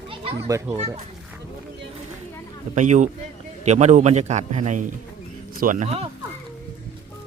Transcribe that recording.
มีเบอร์โทรด้วย เดี๋ยวมาดูบรรยากาศภายใน สวนนะฮะ